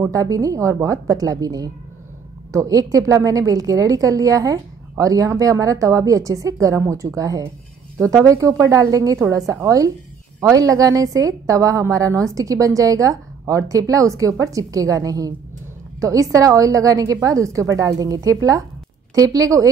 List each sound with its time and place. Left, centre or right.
0.1 s a woman's voice: right